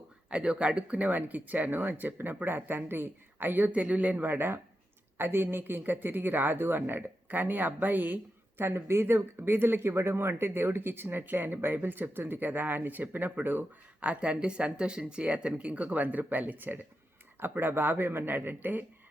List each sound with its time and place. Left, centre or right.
0.3 s speech: centre
14.1 s speech: centre